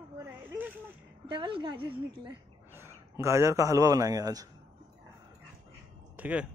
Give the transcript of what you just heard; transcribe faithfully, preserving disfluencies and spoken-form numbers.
हो रहा है, देखिए इसमें डबल गाजर निकला है। गाजर का हलवा बनाएंगे आज, ठीक है।